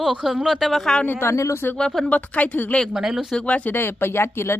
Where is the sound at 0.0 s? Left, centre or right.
Centre.